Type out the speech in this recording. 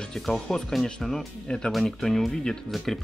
Колхоз, конечно, но этого никто не увидит.